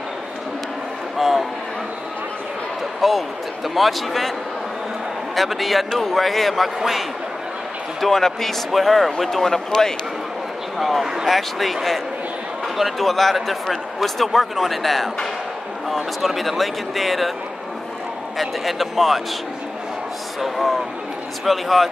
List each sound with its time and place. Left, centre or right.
1.1 s a sound: centre
3.0 s a man's voice: centre
5.3 s a man's voice: centre
8.0 s a man's voice: centre
10.8 s a man's voice: centre
18.4 s a man's voice: centre
20.3 s a man's voice: centre